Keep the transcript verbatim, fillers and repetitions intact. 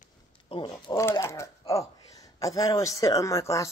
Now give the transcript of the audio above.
Oh, oh, that hurt. Oh, I thought I was sitting on my glass.